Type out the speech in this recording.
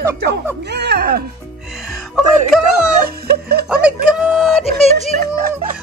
Chụp nha. Oh my God. Oh my God, imagine.